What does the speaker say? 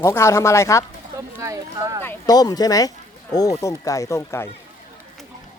ของข่าวทำอะไรครับ ต้มไก่ค่ะ ต้มใช่ไหมโอ้ต้มไก่ต้มไก่